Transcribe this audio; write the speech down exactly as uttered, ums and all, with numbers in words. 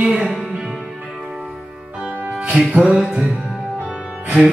聞こえて。